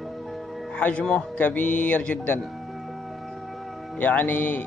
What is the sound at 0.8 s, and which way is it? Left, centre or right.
Music, left.